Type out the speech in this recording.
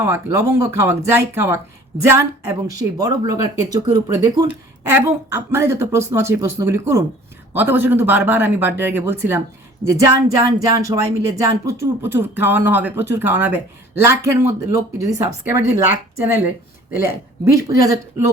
খাওয়াক, লবঙ্গ খাওয়াক, যাই খাওয়াক, যান এবং সেই বড় ব্লগারকে চোখের উপরে দেখুন এবং আপনাদের যত প্রশ্ন আছে সেই প্রশ্নগুলি করুন। গত বছর কিন্তু বারবার আমি বার্থডের আগে বলছিলাম যে যান যান যান, সবাই মিলে যান, প্রচুর প্রচুর খাওয়ানো হবে, প্রচুর খাওয়ানো হবে। লাখের মধ্যে লোক যদি সাবস্ক্রাইবার যদি লাখ চ্যানেলে, তাহলে 20-25 হাজার লোক।